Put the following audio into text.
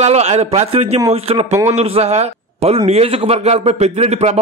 జిల్లాలో ఆయన ప్రాతినిధ్యం వహిస్తున్న పుంగనూరు సహా పలు నియోజకవర్గాలపై పెద్దిరెడ్డి ప్రభావం.